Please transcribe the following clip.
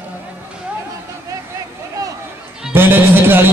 बेंडे जैसे खिलाड़ी।